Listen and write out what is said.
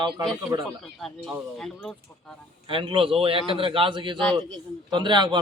ಯಾವ ಕಾರಣಕ್ಕೂ ಬಿಡಲ್ಲ. ಕೊಟ್ಟಿರ್ತಾರ್ರಿ. ಹ್ಯಾಂಡ್ ಗ್ಲೌಸ್ ಕೊಡ್ತಾರ. ಹ್ಯಾಂಡ್ ಗ್ಲೌಸ್, ಯಾಕಂದ್ರೆ ಗಾಜು ಗೀಜು ತೊಂದರೆ ಆಗಬಾರ್ದು.